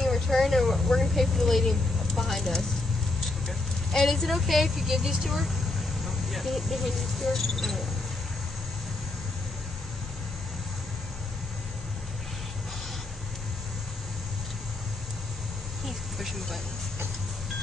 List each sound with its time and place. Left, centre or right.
0.0 s vehicle: centre
3.3 s speech: centre
15.8 s a sound: centre